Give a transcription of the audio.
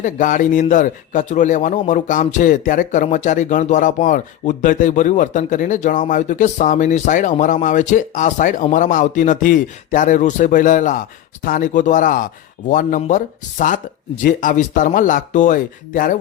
ગાડીની અંદર કચરો લેવાનું અમારું કામ છે. ત્યારે કર્મચારી ગણ દ્વારા પણ ઉદ્ધતભર્યું વર્તન કરીને જણાવવામાં આવ્યું હતું કે સામેની સાઈડ અમારામાં આવે છે, આ સાઈડ અમારામાં આવતી નથી. ત્યારે રોષે ભરેલા સ્થાનિકો દ્વારા વોર્ડ નંબર 7 જે આ વિસ્તારમાં લાગતો હોય ત્યારે.